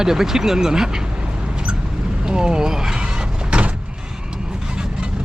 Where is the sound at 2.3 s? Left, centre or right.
Centre.